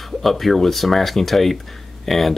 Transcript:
up here with some masking tape, and